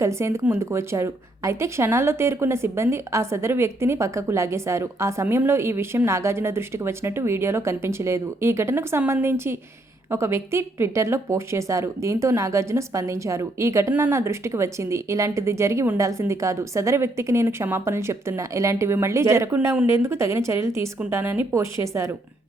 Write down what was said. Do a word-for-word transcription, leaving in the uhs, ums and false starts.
కలిసేందుకు ముందుకు వచ్చాడు. అయితే క్షణాల్లో తేరుకున్న సిబ్బంది ఆ సదరు వ్యక్తిని పక్కకు లాగేశారు. ఆ సమయంలో ఈ విషయం నాగార్జున దృష్టికి వచ్చినట్టు వీడియోలో కనిపించలేదు. ఈ ఘటనకు సంబంధించి ఒక వ్యక్తి ట్విట్టర్లో పోస్ట్ చేశారు. దీంతో నాగార్జున స్పందించారు. ఈ ఘటన నా దృష్టికి వచ్చింది. ఇలాంటిది జరిగి ఉండాల్సింది కాదు. సదరు వ్యక్తికి నేను క్షమాపణలు చెప్తున్నా. ఇలాంటివి మళ్లీ జరగకుండా ఉండేందుకు తగిన చర్యలు తీసుకుంటానని పోస్ట్ చేశారు.